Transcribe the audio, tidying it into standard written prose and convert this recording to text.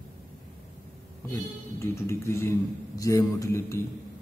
Okay, due to decrease in GI motility.